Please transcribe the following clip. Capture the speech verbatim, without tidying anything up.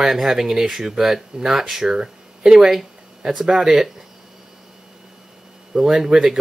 I'm having an issue, but not sure. Anyway, that's about it. We'll end with it.